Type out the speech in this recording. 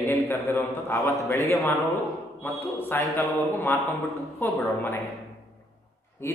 ಎಣ್ಣೆಯಲ್ಲಿ ಕರೆದಿರುವಂಥದ್ದು ಆವತ್ತು ಬೆಳಿಗ್ಗೆ ಮಾರೋಳು ಮತ್ತು ಸಾಯಂಕಾಲವರೆಗೂ ಮಾರ್ಕೊಂಡ್ಬಿಟ್ಟು ಹೋಗ್ಬಿಡೋಳು ಮನೆಗೆ. ಈ.